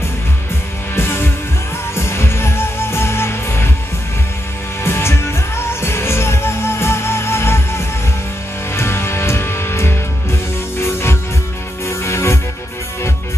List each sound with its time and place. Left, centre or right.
0.9 s music: left
4.8 s music: left